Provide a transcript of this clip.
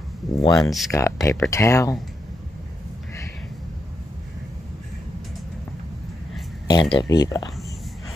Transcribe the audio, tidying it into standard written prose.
One Scott paper towel. And a Viva.